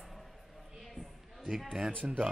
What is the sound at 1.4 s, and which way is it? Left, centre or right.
Speech, centre.